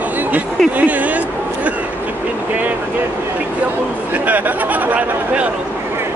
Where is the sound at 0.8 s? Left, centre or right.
Right.